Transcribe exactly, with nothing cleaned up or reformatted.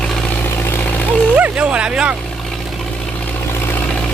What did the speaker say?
โอ้ยเร็วขนาดพี่น้อง